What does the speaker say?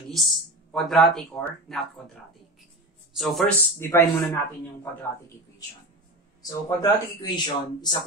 Is quadratic or not quadratic. So first, define muna natin yung quadratic equation. So quadratic equation is a